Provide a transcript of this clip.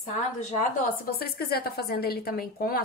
Já, ó, se vocês quiserem tá fazendo ele também com